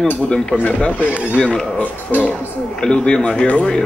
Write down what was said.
Ми будемо пам'ятати, він людина-герой.